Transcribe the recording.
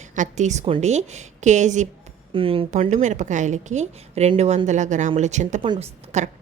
అది తీసుకోండి. కేజీ పండు మిరపకాయలకి 200 గ్రాముల చింతపండు కరెక్ట్.